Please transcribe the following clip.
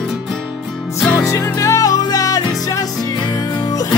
Don't you know that it's just you?